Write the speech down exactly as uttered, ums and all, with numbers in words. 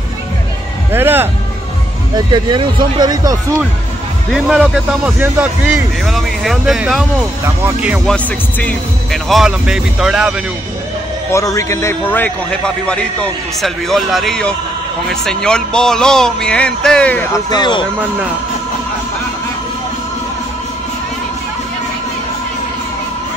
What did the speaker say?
Mira, el que tiene un sombrerito azul, dime lo que estamos haciendo aquí. Dímelo, mi gente. ¿Dónde estamos? Estamos aquí en one sixteen en Harlem, baby, third Avenue. Puerto Rican Day Parade con Hip Hop Jibarito, tu servidor Darío, con el señor Bolo, mi gente. Activo. No hay más nada.